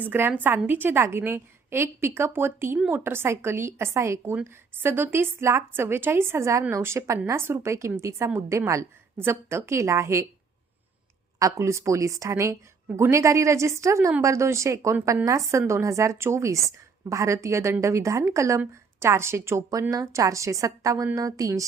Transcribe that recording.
Gram चांदीचे दागिने, एक पिकअप व तीन मोटरसायकली असा एकूण 37,44,950 रुपये किमतीचा मुद्देमाल जप्त केला आहे. अकलूज पोलीस ठाणे गुन्हेगारी रजिस्टर नंबर 249 सन 2024, भारतीय दंडविधान कलम 454, 457, 300.